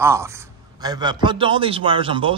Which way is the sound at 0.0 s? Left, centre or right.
Centre.